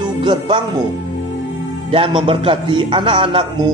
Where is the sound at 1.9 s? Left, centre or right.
Right.